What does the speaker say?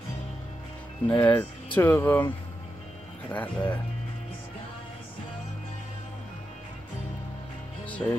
And there are two of them. Look at that there. See,